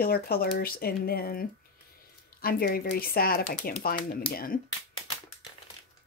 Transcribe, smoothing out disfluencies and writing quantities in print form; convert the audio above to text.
Colors, and then I'm very, very sad if I can't find them again.